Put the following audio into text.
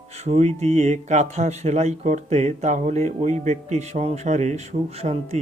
সুই দিয়ে কাঁথা সেলাই করতে, তাহলে ওই ব্যক্তির সংসারে সুখ শান্তি।